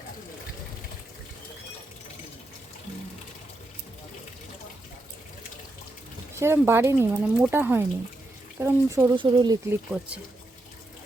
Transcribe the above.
সেরকম বাড়েনি, মানে মোটা হয়নি, কারণ সরু সরু লিক লিক করছে।